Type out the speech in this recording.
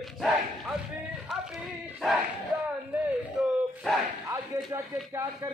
अभी अभी जाने दो, आगे जाके क्या कर।